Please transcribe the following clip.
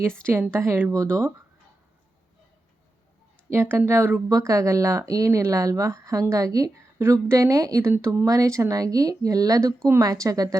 Tasty ಅಂತ ಹೇಳ್ಬೋದು. ಯಾಕಂದರೆ ಅವ್ರು ರುಬ್ಬಕ್ಕಾಗಲ್ಲ, ಏನಿಲ್ಲ ಅಲ್ವಾ, ಹಾಗಾಗಿ ರುಬ್ಬದೇನೆ ಇದನ್ನು ತುಂಬಾ ಚೆನ್ನಾಗಿ ಎಲ್ಲದಕ್ಕೂ ಮ್ಯಾಚ್ ಆಗೋ ಥರ.